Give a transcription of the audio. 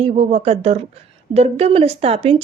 నీవు ఒక దుర్గమును స్థాపించి.